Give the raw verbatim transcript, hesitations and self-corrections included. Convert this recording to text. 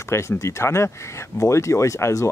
Entsprechend die Tanne. Wollt ihr euch also